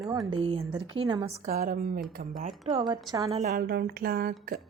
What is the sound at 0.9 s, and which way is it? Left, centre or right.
Speech, centre.